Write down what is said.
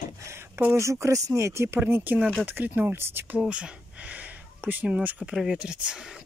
Положу краснеть. И парники надо открыть, на улице тепло уже. Пусть немножко проветрится.